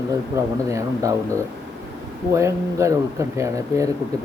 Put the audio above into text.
ഒരു പ്രവണതയാണ് ഉണ്ടാവുന്നത്. ഭയങ്കര ഉത്കണ്ഠയാണ്. പേരക്കുട്ടി.